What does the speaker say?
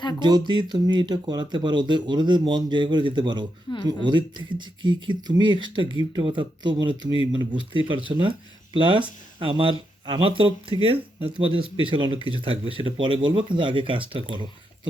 যদি তুমি এটা করাতে পারো, ওদের ওদের মন জয় করে যেতে পারো, তুমি ওদের থেকে যে কী কী তুমি এক্সট্রা গিফট পাবে তার তো মানে তুমি মানে বুঝতেই পারছো না। প্লাস আমার আমার তরফ থেকে মানে তোমার জন্য স্পেশাল অনেক কিছু থাকবে, সেটা পরে বলবো, কিন্তু আগে কাজটা করো।